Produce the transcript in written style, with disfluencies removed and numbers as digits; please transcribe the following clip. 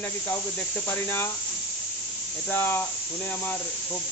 নাকি কাউকে দেখতে পারি না, এটা শুনে আমার খুব।